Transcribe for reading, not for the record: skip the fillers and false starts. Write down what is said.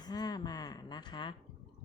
5 มานะคะ